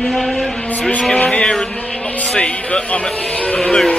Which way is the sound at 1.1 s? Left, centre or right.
Centre.